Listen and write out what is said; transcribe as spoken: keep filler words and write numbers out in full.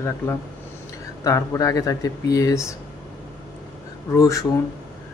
রাখলাম। তারপরে আগে থাকতে পেঁয়াজ, রসুন।